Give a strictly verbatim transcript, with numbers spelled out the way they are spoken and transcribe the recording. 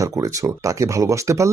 করেছো, তাকে ভালোবাসতে পারলে।